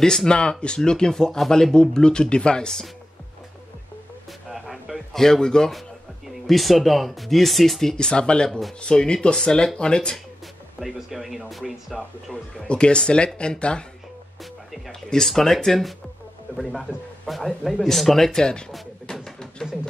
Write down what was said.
This now is looking for available Bluetooth device. Here we go. Pisodon D60 is available. So you need to select on it. Labour's going in on green stuff, the Tories are going Okay, select enter. It's connecting. That really matters. It's connected.